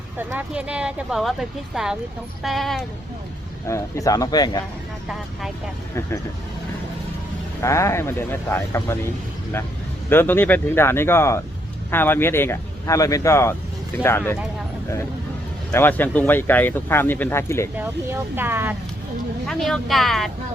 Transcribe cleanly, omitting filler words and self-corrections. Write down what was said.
ส่วนมากพี่แน่ก็จะบอกว่าเป็นพี่สาวพี่น้องแป้ง เออพี่สาวน้องแป้งอ่ะ หน้าตาคล้ายกัน ใช่มันเดินไม่สายครับวันนี้นะเดินตรงนี้ไปถึงด่านนี้ก็500เมตรเองอ่ะ500เมตรก็ถึงด่านเลย ได้แล้ว เออแต่ว่าเชียงตุงไว้อีกไกลทุกภาพนี่เป็นท่าขี้เหล็ก เดี๋ยวมีโอกาส ถ้ามีโอกาส